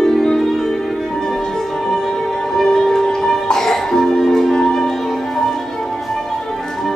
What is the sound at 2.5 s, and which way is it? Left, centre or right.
Music, centre.